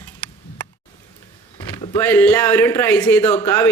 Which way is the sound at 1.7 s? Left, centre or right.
Centre.